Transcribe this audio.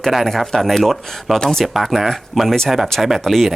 ก็ได้นะครับ แต่ในรถเราต้องเสียบปลั๊กนะ มันไม่ใช่แบบใช้แบตเตอรี่